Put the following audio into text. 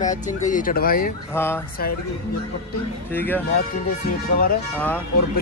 Matching का ये चढ़वाई है। हाँ। साइड की ये पट्टी, ठीक है। मैचिंग की सीट कवर है। हाँ। और।